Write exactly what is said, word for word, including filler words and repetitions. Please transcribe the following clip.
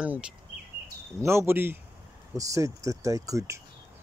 And nobody was said that they could.